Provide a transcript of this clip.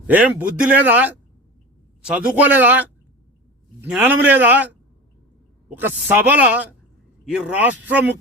ఏం బుద్ధి లేదా? చదువుకోలేదా? జ్ఞానం లేదా? ఒక సభల ఈ రాష్ట్ర